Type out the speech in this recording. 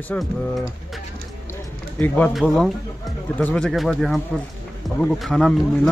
साहब, एक बात बोल रहा हूँ कि 10 बजे के बाद यहाँ पर आप लोगों को खाना मिलना।